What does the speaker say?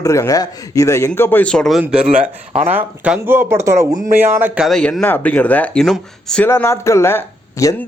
இருக்காங்க. இதை எங்கே போய் சொல்கிறதுன்னு தெரில. ஆனால் கங்குவா படத்தோட உண்மையான கதை என்ன அப்படிங்கிறத இன்னும் சில நாட்களில் எந்த